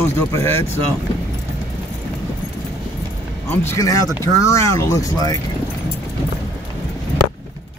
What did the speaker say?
Closed up ahead, so I'm just gonna have to turn around, it looks like.